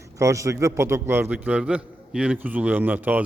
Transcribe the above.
Karşıdaki de padoklardakiler de yeni kuzulayanlar, taze.